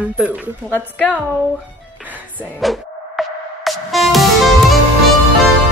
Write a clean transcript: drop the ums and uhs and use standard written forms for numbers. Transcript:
Food. Let's go. Same.